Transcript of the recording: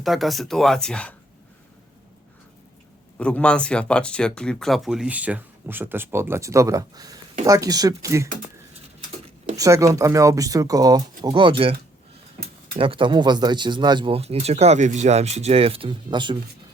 Taka sytuacja. Brugmansja, patrzcie, jak klapły liście. Muszę też podlać. Dobra, taki szybki przegląd, a miało być tylko o pogodzie. Jak tam u was, dajcie znać, bo nieciekawie widziałem się dzieje w tym naszym.